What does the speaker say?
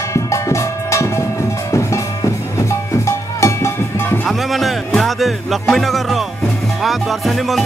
ଆମେ ମାନେ ଇହାଦେ ଲକ୍ଷ୍ମୀନଗରର ମା ଦ୍ୱାରସେନୀ ମନ୍ଦିର।